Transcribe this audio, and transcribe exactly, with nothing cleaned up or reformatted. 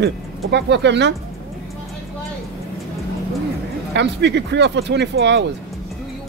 Ou pa kwè kwè m nan? I'm speaking Creole for twenty-four hours. Do you